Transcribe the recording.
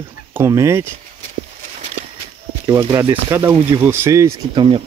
Comente. Eu agradeço cada um de vocês que estão me